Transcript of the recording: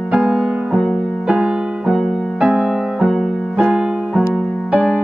(no speech)